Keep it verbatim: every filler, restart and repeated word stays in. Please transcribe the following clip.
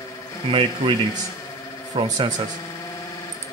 make readings from sensors.